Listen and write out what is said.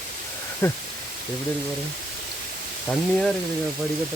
எப்படி இருக்கு பாருங்க, தண்ணியாக இருக்குதுங்க படிக்கட்டு.